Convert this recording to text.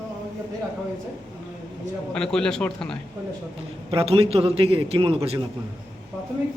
ইয়েতে রাখা হয়েছে, নিরাপত্তা। মানে কৈলাসহর থানায়। কৈলাসহর থানায়। প্রাথমিক তদন্তে কি মনে করছেন আপনারা? প্রাথমিক।